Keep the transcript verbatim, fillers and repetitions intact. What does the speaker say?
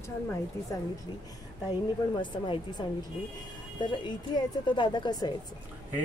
छान माहिती सांगितली ताईंनी पण, मस्त माहिती सांगितली. तर इथे यायचं तर दादा कसं यायचं? हे.